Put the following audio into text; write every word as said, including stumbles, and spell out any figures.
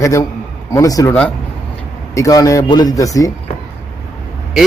দেখাইতে মনে ছিল না, এই কারণে বলে দিতেছি। এই।